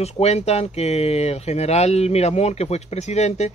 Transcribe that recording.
Ellos cuentan que el general Miramón, que fue expresidente,